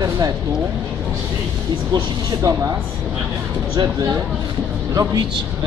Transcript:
Internetu i zgłosili się do nas, żeby robić.